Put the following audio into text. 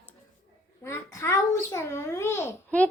મારે ખાવું છે મમ્મી. હું.